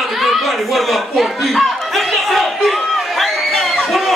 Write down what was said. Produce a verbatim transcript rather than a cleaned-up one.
Money, what about four D? What